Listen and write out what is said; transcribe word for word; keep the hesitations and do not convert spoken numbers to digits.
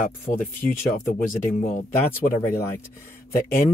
Up for the future of the Wizarding World. That's what I really liked. The end.